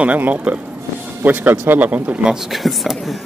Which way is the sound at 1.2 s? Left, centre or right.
Right.